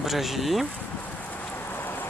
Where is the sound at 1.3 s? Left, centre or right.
Left.